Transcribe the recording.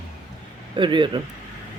Örüyorum.